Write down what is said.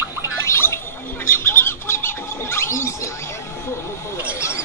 Exclusive and full of variety.